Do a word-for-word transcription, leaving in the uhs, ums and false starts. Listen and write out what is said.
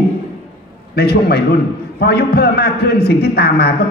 ในช่วงวัยรุ่น พออายุเพิ่มมากขึ้นสิ่งที่ตามมาก็